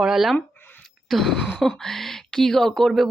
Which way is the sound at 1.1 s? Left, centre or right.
Centre.